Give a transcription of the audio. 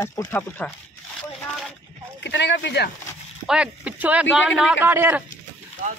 पुट्ठा पुट्ठा। कितने का पिज्जा? ओए पिछो ए गाल ना काट यार।